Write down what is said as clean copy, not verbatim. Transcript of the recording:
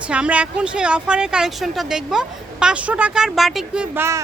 আচ্ছা, আমরা এখন সেই অফারের কালেকশনটা দেখব। 500 টাকার বাটিক বা।